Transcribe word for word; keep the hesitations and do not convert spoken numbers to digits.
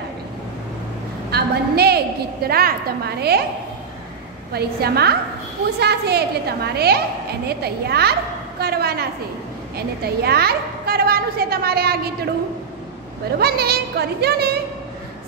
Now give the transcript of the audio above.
આ બંને ગીતડા તમારે પરીક્ષામાં પૂછાશે, એટલે તમારે એને તૈયાર કરવાના છે. એને તૈયાર કરવાનું છે તમારે આ ગીતડું, બરોબર ને? કરી દો ને.